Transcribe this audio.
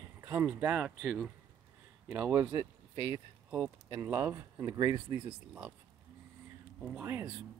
Comes back to, you know, what is it? Faith, hope, and love. And the greatest of these is love. Well, why is